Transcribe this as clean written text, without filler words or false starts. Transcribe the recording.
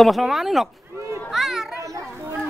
Mas mama Nok.